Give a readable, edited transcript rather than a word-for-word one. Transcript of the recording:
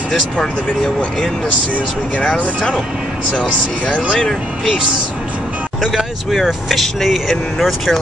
This part of the video will end as soon as we get out of the tunnel. So I'll see you guys later. Peace. Hello guys, we are officially in North Carolina.